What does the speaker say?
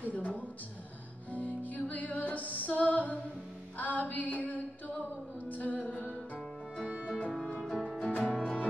Be the water, you be the son, I be the daughter.